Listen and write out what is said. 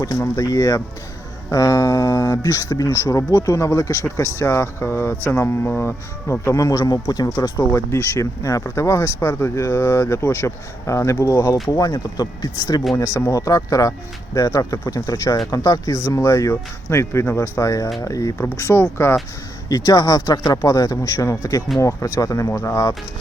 Потім нам дає більш стабільнішу роботу на великих швидкостях. Це нам, ну, то ми можемо потім використовувати більші противаги спереду для того, щоб не було галопування, тобто підстрибування самого трактора, де трактор потім втрачає контакт із землею, ну і відповідно виростає і пробуксовка, і тяга в трактора падає, тому що, ну, в таких умовах працювати не можна. А